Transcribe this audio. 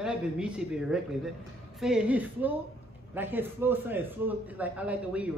That bitch Meechie be reckless. Saying his flow, like his flow, son, his flow, like I like the way he